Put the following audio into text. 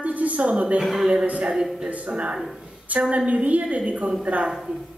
Ci sono dentro le RSA dei personali? C'è una miriade di contratti.